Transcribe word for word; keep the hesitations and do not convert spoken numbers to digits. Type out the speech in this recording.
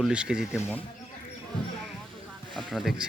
চল্লিশ কেজিতে মন। আপনারা দেখছেন।